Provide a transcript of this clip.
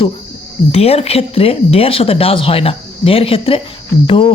দের ক্ষেত্রে দের সাথে ডাজ হয় না, দের ক্ষেত্রে ডো।